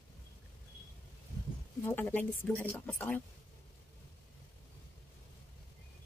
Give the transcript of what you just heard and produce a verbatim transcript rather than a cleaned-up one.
Now I'm applying this Blue Heaven ka mascara.